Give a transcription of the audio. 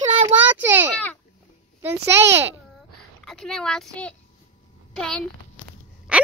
Can I watch it? Yeah. Then say it. Can I watch it? Ben. I